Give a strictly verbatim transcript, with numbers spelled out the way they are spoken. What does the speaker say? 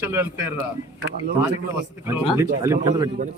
Social welfare బాలికల వసతి గృహం.